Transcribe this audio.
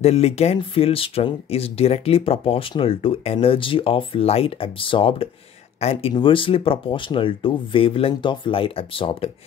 The ligand field strength is directly proportional to energy of light absorbed and inversely proportional to wavelength of light absorbed.